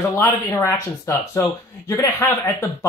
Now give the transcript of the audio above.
There's a lot of interaction stuff. So you're going to have at the